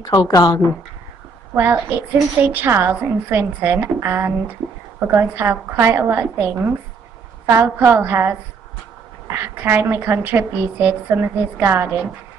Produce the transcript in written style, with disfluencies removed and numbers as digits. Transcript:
Ecogarden? Well, it's in St Charles in Swinton, and we're going to have quite a lot of things. Father Paul has kindly contributed some of his garden.